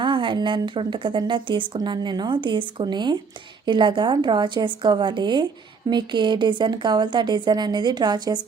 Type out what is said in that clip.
Eyeliner ఉంటుంది కదండి, అది తీసుకున్నాను నేను. తీసుకుని ఇలాగా డ్రా చేసుకోవాలి. మీకు ఏ డిజైన్ కావాలో ఆ డిజైన్ అనేది డ్రా చేసుకో.